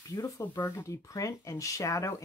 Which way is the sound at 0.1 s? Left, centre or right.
Left.